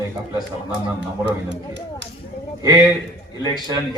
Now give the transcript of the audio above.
एक आपल्या सर्वांना नम्र विनंती आहे. हे इलेक्शन.